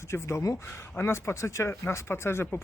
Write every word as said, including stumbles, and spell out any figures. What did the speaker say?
W domu, a na spacerze, na spacerze po